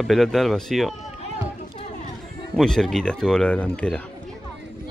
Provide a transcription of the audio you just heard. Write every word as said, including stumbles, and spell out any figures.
Pelota al vacío. Muy cerquita estuvo la delantera.